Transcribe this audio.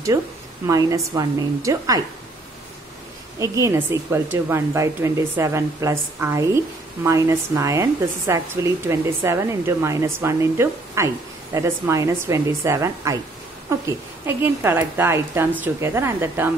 To minus 1 into I. Again is equal to 1 by 27 plus I minus 9. This is actually 27 into minus 1 into I. That is minus 27i. Okay. Again collect the I terms together and the term.